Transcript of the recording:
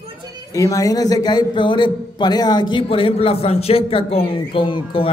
Imagínense que hay peores parejas aquí, por ejemplo, la Francesca con